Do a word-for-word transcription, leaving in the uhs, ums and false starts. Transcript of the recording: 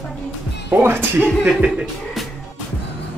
Boba tea.